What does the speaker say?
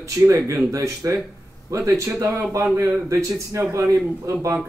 Cine gândește, bă, de ce dau eu bani, de ce țineau banii în bancă?